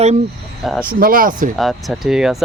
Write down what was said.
Time মেলা আছে। আচ্ছা, ঠিক আছে।